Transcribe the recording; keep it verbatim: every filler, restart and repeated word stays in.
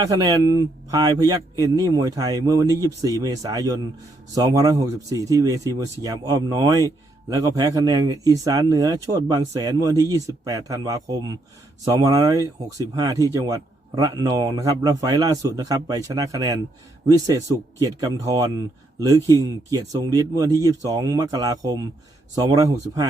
คะแนนพายพยักเอนนี่มวยไทยเมื่อวันที่ ยี่สิบสี่ เมษายน สองพันห้าร้อยหกสิบสี่ ที่เวทีมวยสยามอ้อมน้อย แล้วก็แพ้คะแนนอีสานเหนือโชติบางแสนเมื่อวันที่ ยี่สิบแปด ธันวาคม สองพันห้าร้อยหกสิบห้า ที่จังหวัดระนองนะครับ และไฟต์ล่าสุดนะครับไปชนะคะแนนวิเศษสุขเกียรติกำธรหรือคิงเกียรติทรงฤทธิ์เมื่อวันที่ ยี่สิบสอง มกราคม สองพันห้าร้อยหกสิบห้า